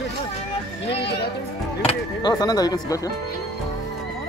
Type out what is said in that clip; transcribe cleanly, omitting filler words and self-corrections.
Oh, Sananda, you can go here.